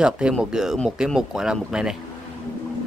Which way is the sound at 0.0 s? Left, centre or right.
Centre.